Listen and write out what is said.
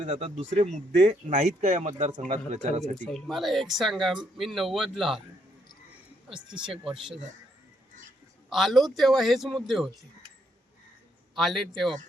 जातात, दुसरे मुद्दे नाहीत का या मतदारसंघात प्रचारासाठी? मला एक सांगा, मी 90ला आलो, 35 एक वर्ष झालं आलो तेव्हा हेच मुद्दे होते, आले तेव्हा.